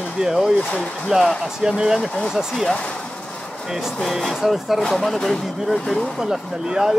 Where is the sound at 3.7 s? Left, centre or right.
Centre.